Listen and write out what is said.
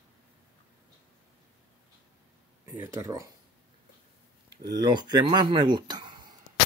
Y este rojo. Los que más me gustan.